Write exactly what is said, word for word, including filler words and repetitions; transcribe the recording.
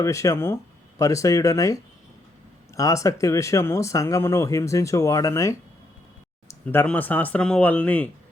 విషయము పరిసయ్యుడనై, ఆసక్తి విషయము సంఘమును హింసించువాడనై, ధర్మశాస్త్రము వలని.